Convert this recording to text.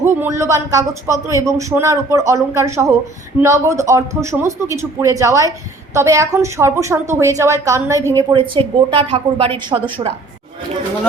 মূল্যবান কাগজপত্র এবং সোনার উপর অলংকার সহ নগদ অর্থ সমস্ত কিছু পুড়ে যাওয়ায়, তবে এখন সর্বশান্ত হয়ে যাওয়ায় কান্নায় ভেঙে পড়েছে গোটা ঠাকুরবাড়ির সদস্যরা।